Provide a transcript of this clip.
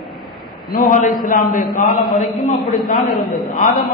நூஹ் அலைஹிஸ்ஸலாமுடைய காலம் வரைக்கும் அப்படித்தான் இருந்தது. ஆதம்